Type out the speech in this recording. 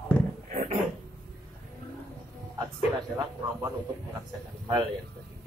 Hard skill adalah kemampuan untuk mengerjakan hal yang sudah.